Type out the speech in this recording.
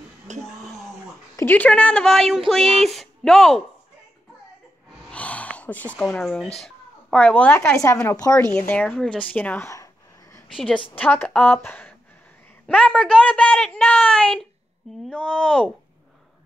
Could you turn on the volume, please? No! Let's just go in our rooms. All right, well, that guy's having a party in there. We're just gonna... Should just tuck up. Remember, go to bed at 9! No.